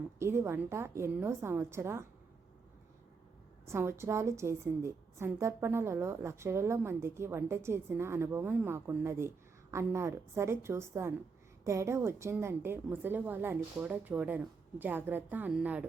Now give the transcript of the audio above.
ఇది వంట ఎన్నో సంవత్సరాలు చేసింది. సంతర్పణలలో లక్షల మందికి వంట చేసిన అనుభవం మాకున్నది అన్నారు. సరే చూస్తాను. తేడా వచ్చిందంటే ముసలివాళ్ళు అని కూడా చూడను. జాగ్రత్త అన్నాడు.